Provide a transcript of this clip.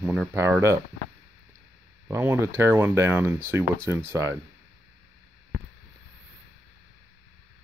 when they're powered up. But I want to tear one down and see what's inside.